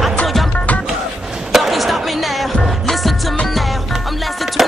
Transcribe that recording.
I told y'all, y'all can't stop me now. Listen to me now. I'm lasting 20.